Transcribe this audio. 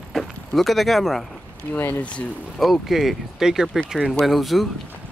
Look at the camera. Ueno Zoo. Okay, take your picture in Ueno Zoo.